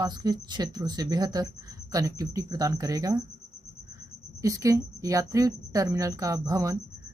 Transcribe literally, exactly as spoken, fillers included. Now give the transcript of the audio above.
के क्षेत्रों से बेहतर कनेक्टिविटी प्रदान करेगा। इसके यात्री टर्मिनल का भवन।